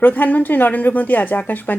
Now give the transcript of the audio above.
প্রধানমন্ত্রী নরেন্দ্র মোদী আজ আকাশবাণী।